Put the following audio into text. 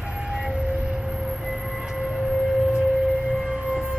(no speech)